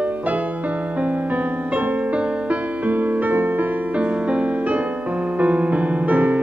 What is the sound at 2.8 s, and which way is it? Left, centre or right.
Music, right.